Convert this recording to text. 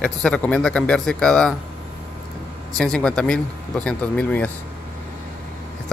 Esto se recomienda cambiarse cada 150,000, 200,000 millas. Esta